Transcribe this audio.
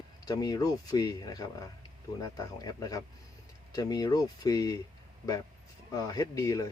จะมีรูปฟรีนะครับดูหน้าตาของแอปนะครับ จะมีรูปฟรีแบบHD เลย